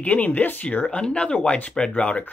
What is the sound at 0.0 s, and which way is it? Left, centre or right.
Speech, left.